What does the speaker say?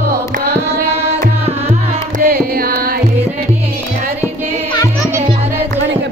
મારા રામ. આ હિરણી હરીને.